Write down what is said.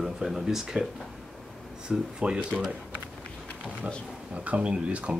Find out this cat 是 4 years old, right? Come in with this.